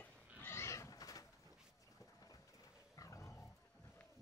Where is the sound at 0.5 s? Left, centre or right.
Left.